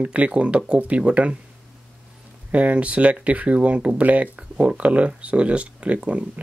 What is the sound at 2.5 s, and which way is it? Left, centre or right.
Speech, right.